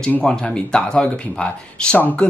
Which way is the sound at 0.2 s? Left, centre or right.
Centre.